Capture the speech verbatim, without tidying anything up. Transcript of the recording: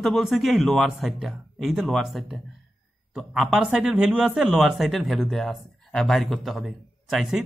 বলছে কি এই লোয়ার সাইডটা, এই তো লোয়ার সাইডটা। তো আপার সাইডের ভ্যালু আছে, লোয়ার সাইডের ভ্যালু দেওয়া আছে, বাইর করতে হবে চাইছেই।